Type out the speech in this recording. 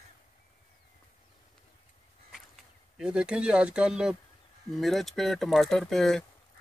ये देखें जी, आजकल मिर्च पे, टमाटर पे।